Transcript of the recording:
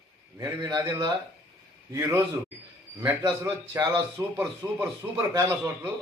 నేను మీ నాదెండ్ల. ఈరోజు మద్రాస్లో చాలా super super super famous hotel.